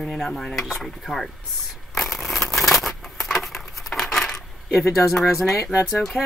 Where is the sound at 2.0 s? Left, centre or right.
Centre.